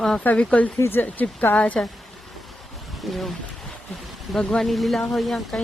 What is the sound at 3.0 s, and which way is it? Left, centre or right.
Speech, centre.